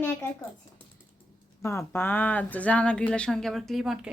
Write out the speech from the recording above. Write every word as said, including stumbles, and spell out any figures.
আমি একাই করছি। বাবা, জানা গ্রিলের সঙ্গে আবার ক্লিপ আটকে।